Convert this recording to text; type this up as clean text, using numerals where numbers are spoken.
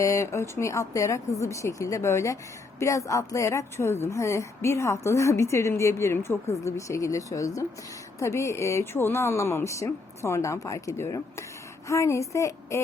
Ölçmeyi atlayarak hızlı bir şekilde böyle biraz atlayarak çözdüm. Hani bir haftada bitirdim diyebilirim. Çok hızlı bir şekilde çözdüm. Tabii çoğunu anlamamışım. Sonradan fark ediyorum. Her neyse.